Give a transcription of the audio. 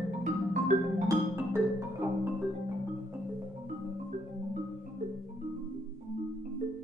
(no speech)